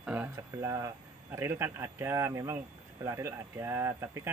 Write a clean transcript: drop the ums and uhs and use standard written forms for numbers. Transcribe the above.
Sebelah rel kan ada, memang sebelah rel ada, tapi kan.